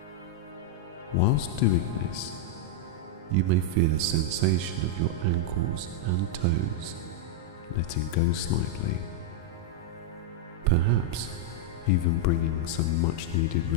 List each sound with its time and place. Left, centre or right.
1.1 s speech: left
3.3 s speech: right
7.7 s speech: left
10.6 s speech: right
11.8 s speech: left